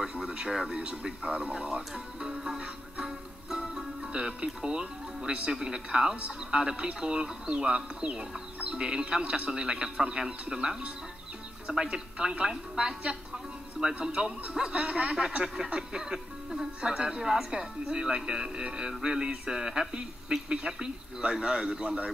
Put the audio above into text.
Working with a charity is a big part of my life. The people receiving the cows are the people who are poor. Their income just only like from hand to the mouth. សប្បាយចិត្តខ្លាំងខ្លាំង សប្បាយចិត្តធំ សប្បាយធំធំ What did you ask her? You see, like really is happy, big big happy. They know that one day.